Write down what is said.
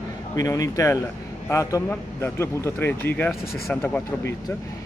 Quindi un Intel Atom da 2.3 GHz 64 bit.